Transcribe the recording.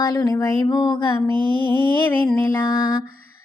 Vaibhogame వెన్నెలా.